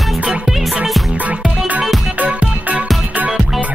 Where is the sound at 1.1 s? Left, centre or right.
Right.